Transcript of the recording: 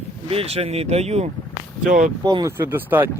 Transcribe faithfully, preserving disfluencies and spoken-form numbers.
Більше не даю, цього повністю достатньо.